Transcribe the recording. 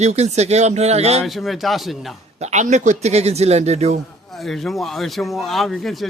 Radio কিনছে কেউ আপনার আগে? না, এই সময় তো আসেন না। আপনি কোথেকে কিনছিলেন রেডিও? এই সময় আমি কিনছি।